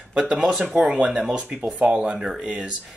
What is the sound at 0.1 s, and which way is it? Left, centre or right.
Speech, right.